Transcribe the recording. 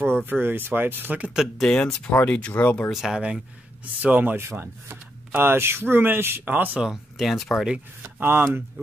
For Fury Swipes. Look at the dance party Drillbur's having. So much fun. Shroomish, also dance party.